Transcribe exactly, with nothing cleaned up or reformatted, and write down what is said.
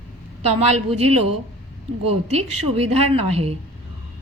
তমাল বুঝিল, গতিক সুবিধার নহে।